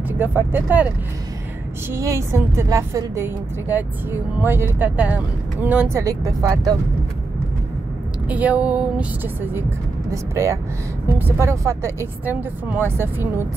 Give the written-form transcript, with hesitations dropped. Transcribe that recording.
Intrigă foarte tare. Și ei sunt la fel de intrigați, majoritatea nu înțeleg pe fată. Eu nu știu ce să zic despre ea. Mi se pare o fată extrem de frumoasă, finuță.